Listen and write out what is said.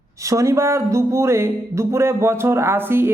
শনিবার দুপুরে বছর 80।